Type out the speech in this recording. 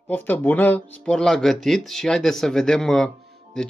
Poftă bună, spor la gătit și haideți să vedem de